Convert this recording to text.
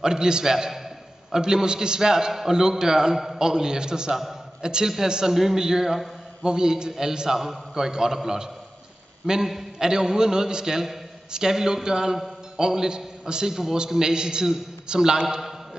Og det bliver svært. Og det bliver måske svært at lukke døren ordentligt efter sig, at tilpasse sig nye miljøer, hvor vi ikke alle sammen går i gråt og blåt. Men er det overhovedet noget, vi skal? Skal vi lukke døren ordentligt og se på vores gymnasietid som langt